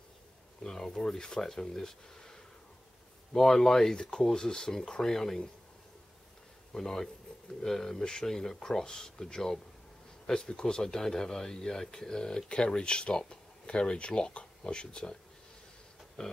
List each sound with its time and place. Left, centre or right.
0.6 s speech: centre
6.7 s speech: centre
16.2 s speech: centre